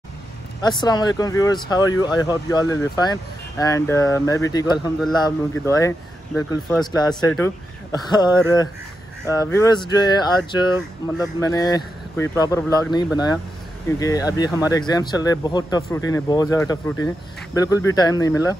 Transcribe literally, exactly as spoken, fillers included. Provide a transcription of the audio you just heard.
अस्सलाम वालेकुम viewers, how are you? I hope you all will be fine and मैं भी ठीक हूँ अल्हम्दुलिल्लाह, आप लोगों की दुआएं, बिल्कुल first class set हूँ। और व्यूअर्स जो है आज मतलब मैंने कोई प्रॉपर व्लॉग नहीं बनाया क्योंकि अभी हमारे एग्ज़ाम चल रहे हैं, बहुत टफ रूटीन है, बहुत ज़्यादा टफ रूटीन है, बिल्कुल भी टाइम नहीं मिला।